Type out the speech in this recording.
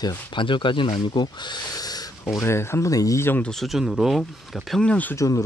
반절까지는 아니고 올해 3분의 2 정도 수준으로, 그러니까 평년 수준으로.